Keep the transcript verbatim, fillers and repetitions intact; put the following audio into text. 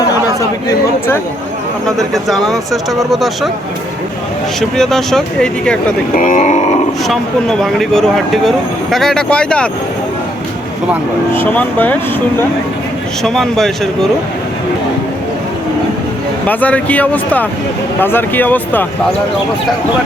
বেচা বিক্রি হচ্ছে, আপনাদেরকে জানানোর চেষ্টা করব দর্শক। সুপ্রিয় দর্শক, এইদিকে একটা দেখতে পাচ্ছেন সম্পূর্ণ ভাঙড়ি গরু, হাড্ডি গরু। কাকা, এটা কয় দাঁত? সমান বয়স। সমান বয়স, শুনলেন, সমান বয়সের গরু। বাজারে কি অবস্থা? বাজার কি অবস্থা? বাজারের অবস্থা খুব।